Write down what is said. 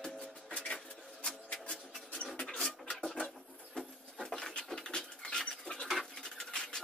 (no speech)